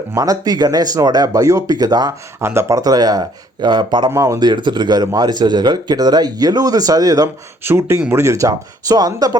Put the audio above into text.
மனத்தி கணேசனோட பயோபிக்கு தான் அந்த படத்தில் படமாக வந்து எடுத்துகிட்டு இருக்காரு மாரி செல்வராஜ். கிட்டத்தட்ட 70% ஷூட்டிங் முடிஞ்சிருச்சாம். ஸோ அந்த படம்.